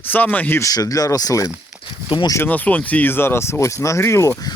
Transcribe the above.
Саме гірше для рослин. Тому що на сонці її зараз ось нагріло.